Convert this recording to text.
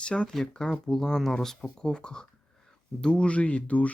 Яка була на розпаковках дуже і дуже.